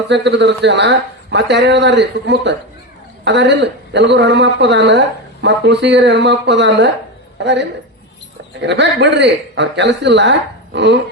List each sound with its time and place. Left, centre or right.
0.1 s speech: right